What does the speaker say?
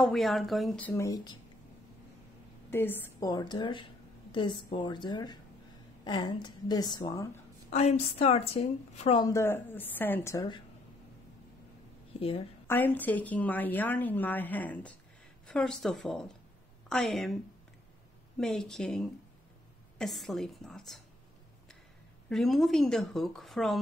We are going to make this border, this border, and this one. I am starting from the center here. I am taking my yarn in my hand. First of all, I am making a slip knot, removing the hook from